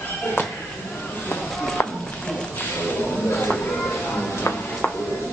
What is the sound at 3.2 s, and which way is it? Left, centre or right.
Cat, left.